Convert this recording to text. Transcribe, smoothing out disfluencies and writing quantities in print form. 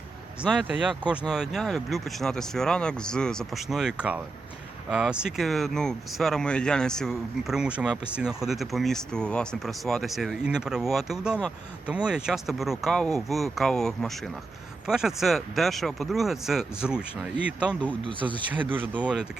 Знаєте, я кожного дня люблю починати свій ранок з запашної кави. Оскільки, ну, сфера моєї діяльності примушує мене постійно ходити по місту, власне, пересуватися і не перебувати вдома, тому я часто беру каву в кавових машинах. Перше, це дешево, по-друге, це зручно. І там зазвичай дуже доволі таки.